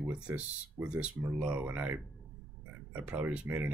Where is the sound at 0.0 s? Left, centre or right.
Right.